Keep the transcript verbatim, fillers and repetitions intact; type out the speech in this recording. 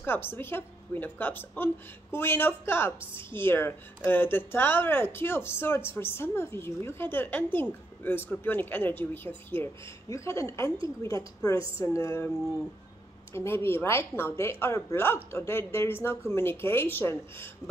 Cups. We have Queen of Cups on Queen of Cups here. Uh, the Tower, Two of Swords. For some of you, you had an ending, uh, Scorpionic energy we have here. You had an ending with that person. Um, and maybe right now they are blocked or they, there is no communication.